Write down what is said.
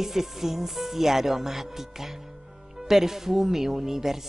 Es esencia aromática, perfume universal.